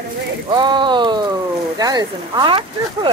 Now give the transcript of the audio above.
Oh, that is an octopus.